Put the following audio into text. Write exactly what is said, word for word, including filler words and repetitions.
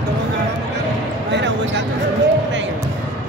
Đấy là quên cánh.